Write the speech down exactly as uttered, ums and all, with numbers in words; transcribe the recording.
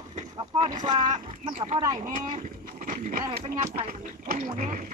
ก็พอดีกว่ามันก็พอได้แน่ แต่ให้เป็นยัดใส่มันบ่ฮู้เฮ็ด